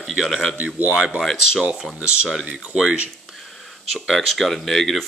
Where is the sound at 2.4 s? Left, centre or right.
Centre.